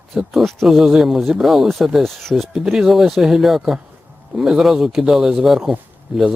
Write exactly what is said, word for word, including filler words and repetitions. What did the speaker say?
Це то, що за зиму зібралося, десь щось підрізалося гіляка, то ми зразу кидали зверху для.